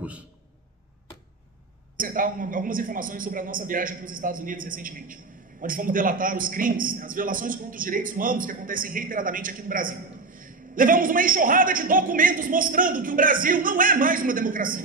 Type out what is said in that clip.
Apresentar algumas informações sobre a nossa viagem para os Estados Unidos recentemente, onde fomos delatar os crimes, as violações contra os direitos humanos que acontecem reiteradamente aqui no Brasil. Levamos uma enxurrada de documentos mostrando que o Brasil não é mais uma democracia.